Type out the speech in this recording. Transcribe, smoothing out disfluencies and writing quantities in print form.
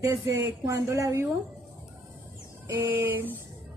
¿Desde cuándo la vivo?